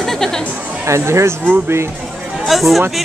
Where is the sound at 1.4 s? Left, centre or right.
Right.